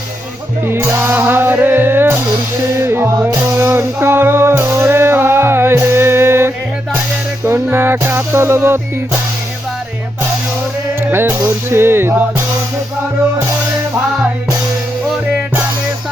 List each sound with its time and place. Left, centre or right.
0.7 s music: right
3.2 s music: right
11.0 s music: right